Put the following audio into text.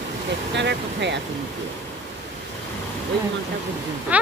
তারা কোথায় আছে নিচে? ওই মাথা পর্যন্ত।